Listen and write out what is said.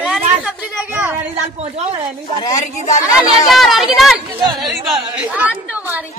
सब्जी ले गया। अरहर की दाल पहुंचवाओ, अरहर की दाल। अरे लेके आओ अरहर की दाल। तुम्हारी।